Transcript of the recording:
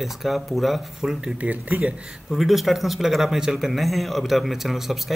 इसका पूरा full detail, ठीक है। तो वीडियो स्टार्ट करने से पहले अगर आप मेरे चैनल पर नए हैं और अभी तक अपने चैनल को सब्सक्राइब